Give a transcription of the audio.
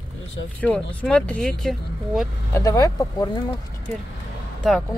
Все, смотрите. Вот. А давай покормим их теперь. Так, у